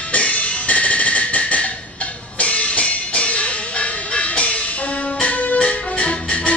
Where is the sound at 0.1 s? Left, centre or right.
Left.